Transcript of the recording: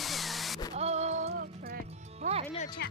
Oh, frick. What? I know, chat.